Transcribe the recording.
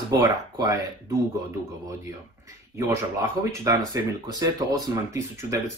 Zbora koja je dugo, dugo vodio Joža Vlahović, danas Emil Cossetto, osnovan